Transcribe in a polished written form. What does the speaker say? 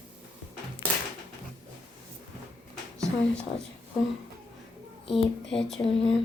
3 써주고 2 빼주면.